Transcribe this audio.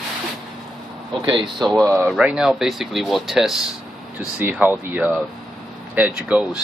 Okay, so right now basically we'll test to see how the edge goes.